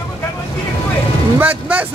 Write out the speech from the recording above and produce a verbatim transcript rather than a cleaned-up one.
ما.